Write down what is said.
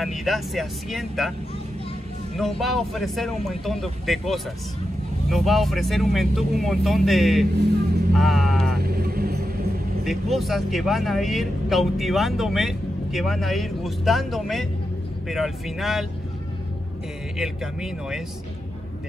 Vanidad se asienta, nos va a ofrecer un montón de cosas. Nos va a ofrecer un montón de cosas que van a ir cautivándome, que van a ir gustándome, pero al final el camino es